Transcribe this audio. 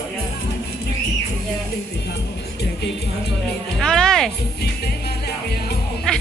เอาเลย